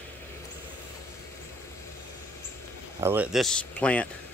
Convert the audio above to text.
I let this plant